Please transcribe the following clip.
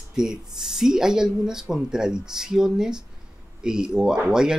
Sí hay algunas contradicciones o hay